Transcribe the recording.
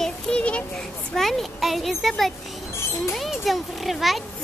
Привет, с вами Элизабет, и мы идем врывать.